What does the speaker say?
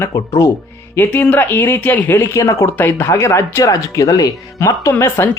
ಕೊಟ್ಟರು. ಯತೀಂದ್ರ ಈ ರೀತಿಯಾಗಿ ಹೇಳಿಕೆಯನ್ನು ಕೊಡ್ತಾ ಇದ್ದ ಹಾಗೆ ರಾಜ್ಯ ರಾಜಕೀಯದಲ್ಲಿ ಮತ್ತೊಮ್ಮೆ.